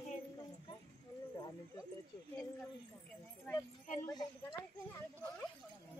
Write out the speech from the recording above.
ᱟᱨ ᱱᱤᱝᱠᱟᱹ ᱛᱮ ᱟᱹᱪᱩᱨ᱾